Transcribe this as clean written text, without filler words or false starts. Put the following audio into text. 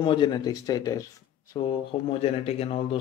Homogenetic status. So homogenetic and all those.